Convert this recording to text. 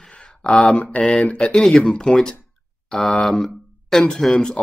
And at any given point, in terms